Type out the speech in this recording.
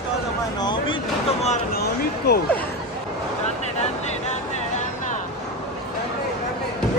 ناامید کو، تو مارا ناامید کو۔